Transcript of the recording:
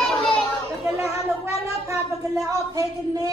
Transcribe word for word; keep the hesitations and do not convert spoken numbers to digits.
ပကလေဟာလဝလာဖာပကလေအောဖေကနေ။